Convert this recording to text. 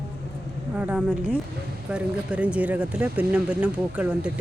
வாடாமல்லி பாருங்க, பெருஞ்சீரகத்தில் பின்னம் பின்னம் பூக்கள் வந்துட்டு.